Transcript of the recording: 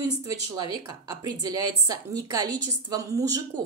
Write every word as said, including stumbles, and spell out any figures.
Достоинство человека определяется не количеством мужиков.